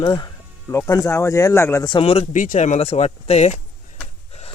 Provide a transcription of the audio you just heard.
लोकांचा आवाज यायला लागला. तर समोरच बीच आहे मला असं वाटतंय.